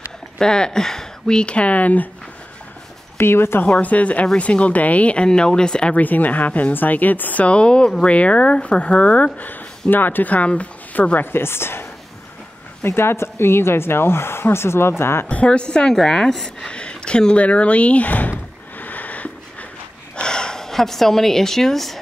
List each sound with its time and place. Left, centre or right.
0.4 s speech: centre; by 2.0 s left
3.2 s speech: left
3.8 s speech: left
5.9 s speech: left
7.4 s speech: left
9.5 s speech: left
10.3 s speech: left
11.1 s a woman's voice: left
15.2 s speech: left
15.9 s a woman's voice: centre; by 18.3 s left
18.8 s sniff: left
20.2 s a woman's voice: centre